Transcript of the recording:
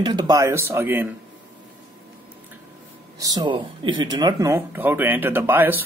Enter the BIOS again. So if you do not know how to enter the BIOS